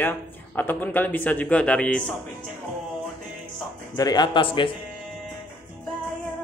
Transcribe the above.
Ya, ataupun kalian bisa juga dari atas guys.